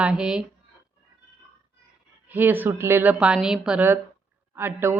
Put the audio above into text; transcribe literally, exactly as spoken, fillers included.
आहे. हे सुटलेलं पाणी परत आटवून.